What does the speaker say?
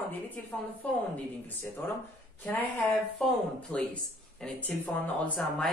Deydi, telefonni phone deydi inglizcha, to'g'rimi? Can I have phone, please? Ya'ni telefonni olsam.